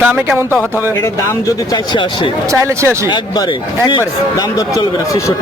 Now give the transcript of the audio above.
দামে কেমন তফাৎ হবে? এটা দাম যদি চাইছে আসে, চাইলে 86। একবারে। একবারে। দাম দর চলবে না, 66।